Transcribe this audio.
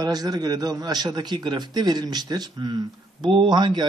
Barajlara göre dağılımı aşağıdaki grafikte verilmiştir. Bu hangi